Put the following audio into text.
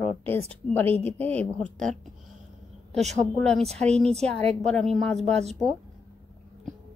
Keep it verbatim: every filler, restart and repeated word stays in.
Test বাড়িয়ে দিবে এই ভর্তার। তো সবগুলো আমি ছাড়িয়ে নিয়েছি, আরেকবার আমি মাছ ভাজবো।